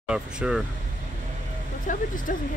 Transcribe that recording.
For sure. Let's hope it just doesn't get.